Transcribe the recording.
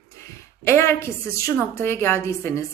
Eğer ki siz şu noktaya geldiyseniz,